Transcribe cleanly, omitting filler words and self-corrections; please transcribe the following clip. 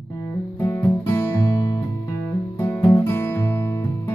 (no speech)